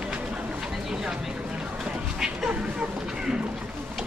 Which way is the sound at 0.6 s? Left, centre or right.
Centre.